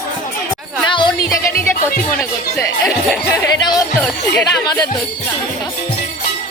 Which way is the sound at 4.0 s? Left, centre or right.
Centre.